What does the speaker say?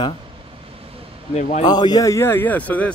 And they're waiting. Oh, yeah. So there's